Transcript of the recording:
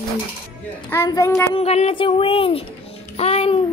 I think I'm gonna win. I'm.